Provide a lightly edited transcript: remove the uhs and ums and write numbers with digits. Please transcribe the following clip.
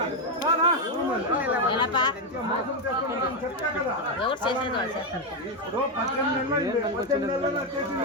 ఎవరు చేసేది వాళ్ళు చేస్తారు. ఇప్పుడు 18 నెలలు అయింది. 18 నెలలు.